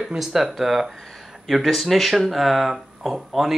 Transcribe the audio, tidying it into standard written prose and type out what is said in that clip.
It means that your destination on